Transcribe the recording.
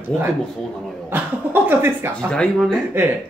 僕もそうなのよ。本当ですか。時代はね、